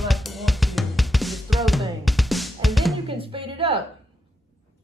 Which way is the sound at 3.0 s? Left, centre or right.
Centre.